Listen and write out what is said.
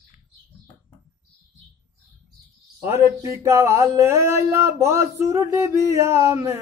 अरे टीका वाले अइला भसुर डिबिया में।